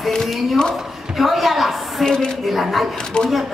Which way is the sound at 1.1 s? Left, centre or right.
Centre.